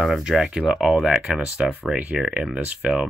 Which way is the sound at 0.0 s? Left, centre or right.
Centre.